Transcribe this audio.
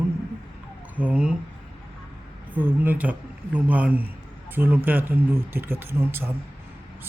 ของ เนื่องจากโรงพยาบาลศูนย์รวมแพทย์นั้นอยู่ติดกับถนนสาม